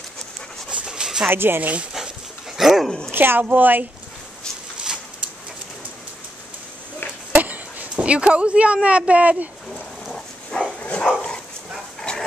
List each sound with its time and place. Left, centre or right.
0.7 s dog: centre
1.3 s speech: right
1.6 s speech: right
2.0 s dog: centre
3.1 s a woman's voice: right
7.3 s a sound: right
7.9 s speech: right
10.1 s dog: centre
12.0 s dog: centre